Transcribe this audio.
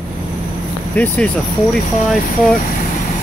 This is a 45-foot.